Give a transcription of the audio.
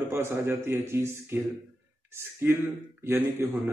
पास आ जाती है चीज़ skill. Skill यानी कि हुनर।